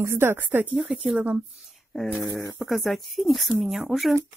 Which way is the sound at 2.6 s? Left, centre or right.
Centre.